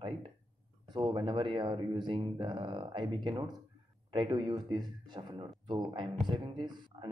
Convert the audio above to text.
Right? So whenever you are using the IBK nodes, try to use this shuffle node. So I am saving this.